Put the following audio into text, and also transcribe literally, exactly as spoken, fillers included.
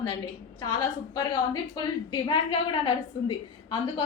ఉందండి, చాలా సూపర్ గా ఉంది. ఫుల్ డిమాండ్ గా కూడా నడుస్తుంది. అందుకోసం.